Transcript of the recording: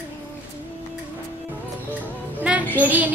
Nah, jadi ini